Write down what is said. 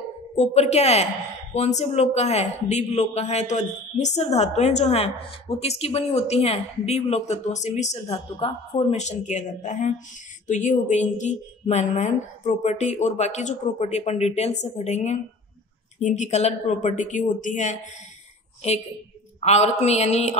Copper क्या है, कौन से ब्लॉक का है, डी ब्लॉक का है। तो मिश्र धातुएं जो हैं वो किसकी बनी होती हैं, डी ब्लॉक तत्वों से मिश्र धातु का फॉर्मेशन किया जाता है। तो ये हो गई इनकी main main property. और बाकी जो प्रॉपर्टी अपन डिटेल से पढ़ेंगे, इनकी कलर प्रॉपर्टी की होती है। एक आवृत में यानी।